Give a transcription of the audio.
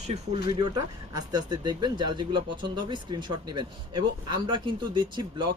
ফুল ভিডিওটা আস্তে আস্তে দেখবেন, যার যেগুলো পছন্দ হবে স্ক্রিনশট নেবেন। এবং আমরা কিন্তু দিচ্ছি ব্লক।